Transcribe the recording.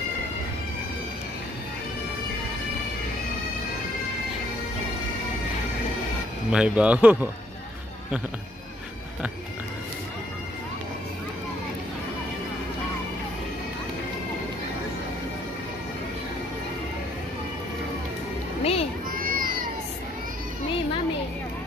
May baho. Me. Me, mami.